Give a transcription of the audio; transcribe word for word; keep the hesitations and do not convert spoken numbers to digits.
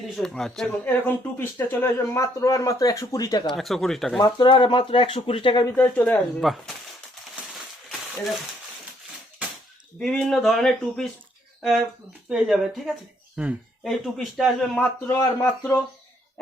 আচ্ছা। দেখুন, এরকম টু পিসটা চলে আসবে মাত্র আর মাত্র একশো কুড়ি টাকা। একশো কুড়ি টাকা। মাত্র আর মাত্র একশো কুড়ি টাকার ভিতরে চলে আসবে। বাহ। এই দেখুন, বিভিন্ন ধরনের টু পিস পেয়ে যাবে, ঠিক আছে? হুম। এই টু পিসটা আসবে মাত্র আর মাত্র।